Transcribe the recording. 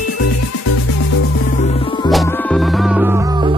(no speech)